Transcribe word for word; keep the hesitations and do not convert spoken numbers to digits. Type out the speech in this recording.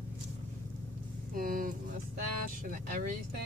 Mm, mustache and everything.